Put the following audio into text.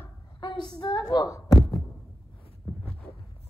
אני מסתדר פה.